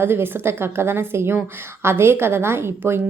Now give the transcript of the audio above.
விஷத்தை கக்க தானே செய்யும். அதே கதை தான் இப்போ.